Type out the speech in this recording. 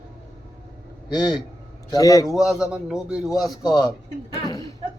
এই আমার ওয়াজ, আমার নবীর ওয়াজ কর।